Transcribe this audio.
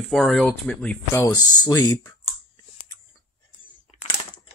Before I ultimately fell asleep.